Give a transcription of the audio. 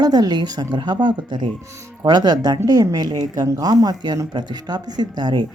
ಕೊಳದಲ್ಲಿ ಸಂಗ್ರಹವಾಗುತ್ತದೆ. ಕೊಳದ ದಂಡೆಯ ಮೇಲೆ ಗಂಗಾಮಾತೆಯನ್ನು ಪ್ರತಿಷ್ಠಾಪಿಸಿದ್ದಾರೆ.